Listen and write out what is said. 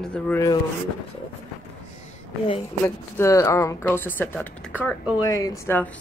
Into the room. So, yay. The girls just stepped out to put the cart away and stuff.